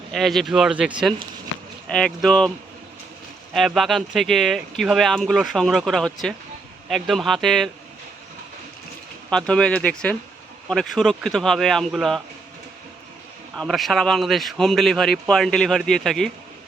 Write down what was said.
এই যে ভিউয়ার্স দেখছেন, একদম বাগান থেকে কিভাবে আমগুলো সংগ্রহ করা হচ্ছে, একদম হাতের মাধ্যমে যে দেখছেন, অনেক সুরক্ষিতভাবে আমগুলো আমরা সারা Bangladesh home delivery, point delivery দিয়ে থাকি।